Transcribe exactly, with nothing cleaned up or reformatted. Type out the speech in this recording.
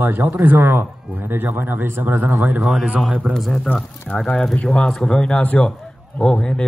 Já autorizou. O René já vai na vez se apresentando, vai ele vai, o Alisson representa H F Churrasco, vem o Inácio. O René.